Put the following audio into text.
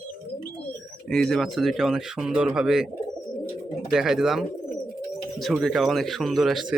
এই যে বাচ্চা দুইটা অনেক সুন্দরভাবে দেখাই দিলাম, ঝুড়িটা অনেক সুন্দর আসছে।